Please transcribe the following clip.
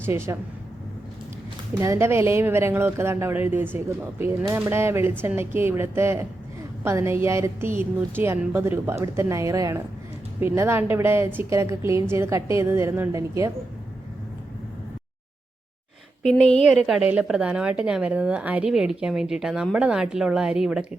ശേഷം. പിന്നെ അതിന്റെ വിലയും വിവരങ്ങളും ഒക്കെ ദാണ്ട് അവിടെ എഴുതി വെച്ചേക്കുന്നു. പിന്നെ നമ്മുടെ വെളിച്ചെണ്ണയ്ക്ക് ഇവിടുത്തെ 15,250 രൂപ ഇവിടുത്തെ നൈറയാണ്. പിന്നെ ദാണ്ട് ഇവിടെ ചിക്കനൊക്കെ ക്ലീൻ ചെയ്ത് കട്ട് ചെയ്ത് തരുന്നുണ്ട് എനിക്ക്. പിന്നെ ഈ ഒരു കടയിൽ പ്രധാനമായിട്ട് ഞാൻ വരുന്നത് അരി മേടിക്കാൻ വേണ്ടിയിട്ടാണ്. നമ്മുടെ നാട്ടിലുള്ള അരി ഇവിടെ.